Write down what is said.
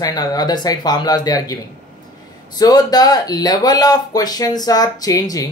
And other side formulas they are giving. So the level of questions are changing.